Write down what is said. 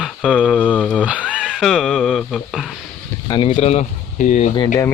आणि मित्रांनो, ही भेंडी आम्ही.